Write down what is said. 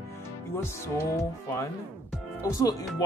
It was so fun. Also, it